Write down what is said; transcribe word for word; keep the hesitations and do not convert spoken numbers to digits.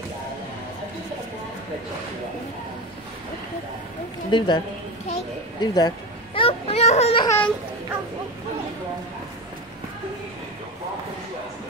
Leave that. Okay. Leave that. No, no, no, no.